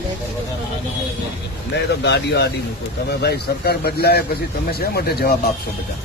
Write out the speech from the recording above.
નહીં તો ગાડીઓ આડી મૂકો તમે ભાઈ. સરકાર બદલાય પછી તમે શા માટે જવાબ આપશો બધા?